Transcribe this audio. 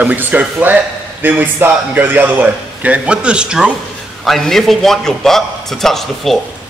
And we just go flat, then we start and go the other way, okay? With this drill, I never want your butt to touch the floor.